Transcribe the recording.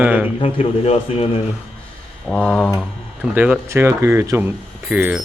이 상태로 내려왔으면은 와, 좀 제가 그 좀 그.